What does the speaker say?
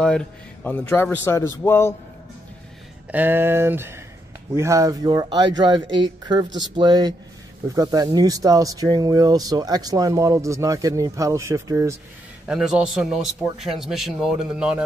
On the driver's side as well. And we have your iDrive 8 curved display. We've got that new style steering wheel, so X-Line model does not get any paddle shifters. And there's also no sport transmission mode in the non